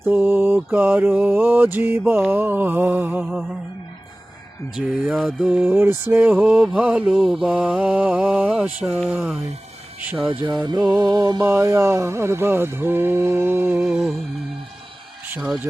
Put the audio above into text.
তো কারো জীবন, যে আদর স্নেহ ভালোবাসায় সাজানো মায়ার বাঁধন সাজা।